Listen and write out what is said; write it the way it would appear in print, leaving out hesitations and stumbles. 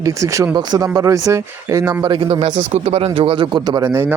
Description বক্সে number রয়েছে, এই নাম্বারে কিন্তু মেসেজ করতে পারেন, যোগাযোগ করতে পারেন। এই।